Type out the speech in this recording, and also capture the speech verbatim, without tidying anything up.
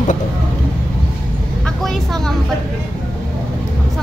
Ngempet to? Aku iso ngempet. Iso.